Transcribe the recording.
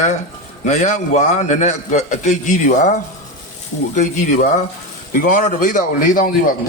ငရံ့အူပါ၊ နည်းနည်းအကိတ်ကြီးတွေပါ။ အူအကိတ်ကြီးတွေပါ။ ဒီကောင်ကတော့ တပိဿာကို 4000 ဈေးပါခင်ဗျ။